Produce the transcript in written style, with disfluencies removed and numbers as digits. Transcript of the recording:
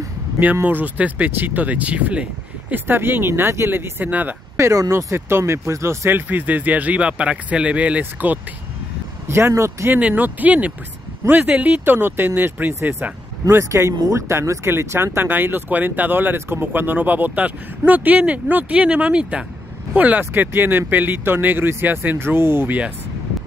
Mi amor, usted es pechito de chifle. Está bien y nadie le dice nada. Pero no se tome pues los selfies desde arriba para que se le vea el escote. Ya no tiene, no tiene pues. No es delito no tener, princesa. No es que hay multa, no es que le chantan ahí los $40 como cuando no va a votar. No tiene, no tiene, mamita. O las que tienen pelito negro y se hacen rubias.